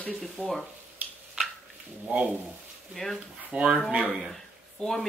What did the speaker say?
64. Whoa. Yeah. 4 million. 4.